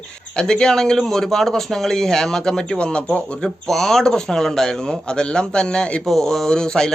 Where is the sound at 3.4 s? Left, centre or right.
Centre.